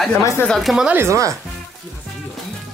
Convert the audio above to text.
É mais pesado que a Mona Lisa, não é?